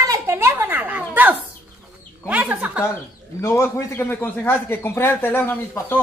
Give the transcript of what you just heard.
El teléfono a las 2. ¿Cómo que tal? Y no vos fuiste que me aconsejaste que compré el teléfono a mis patojos.